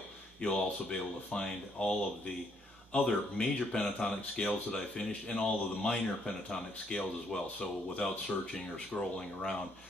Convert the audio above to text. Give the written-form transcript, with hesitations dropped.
You'll also be able to find all of the other major pentatonic scales that I finished and all of the minor pentatonic scales as well. So without searching or scrolling around,